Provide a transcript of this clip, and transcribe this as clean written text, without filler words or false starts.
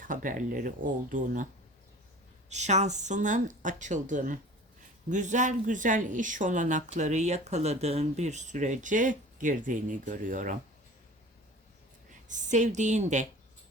Haberleri olduğunu, şansının açıldığını, güzel güzel iş olanakları yakaladığın bir sürece girdiğini görüyorum. Sevdiğin de.